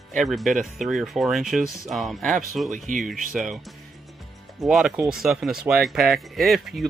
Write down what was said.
Every bit of 3 or 4 inches. Absolutely huge. So a lot of cool stuff in the swag pack. If you